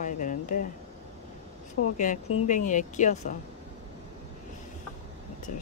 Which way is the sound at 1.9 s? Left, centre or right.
Left.